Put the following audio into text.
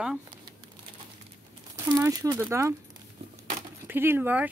Hemen şurada da Pril var.